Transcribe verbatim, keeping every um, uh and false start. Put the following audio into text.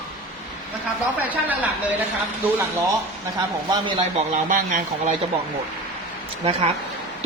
นะครับล้อแฟชั่นหลักๆเลยนะครับ ดูหลังล้อนะครับ ผมว่ามีอะไรบอกเราบ้างงานของอะไรจะบอกหมด นะครับ